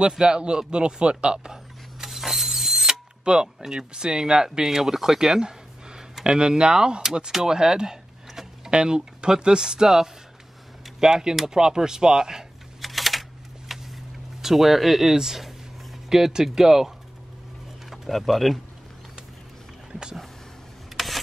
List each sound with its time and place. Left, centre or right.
0.2 s speech: right
2.0 s mechanisms: centre
3.3 s speech: centre
11.0 s speech: centre
12.8 s typing: centre
13.7 s a sound: centre
17.8 s pigeon: centre
18.2 s speech: centre
19.9 s vehicle: centre
20.9 s a sound: centre